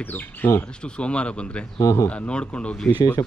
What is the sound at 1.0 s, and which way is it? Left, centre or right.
Speech, left.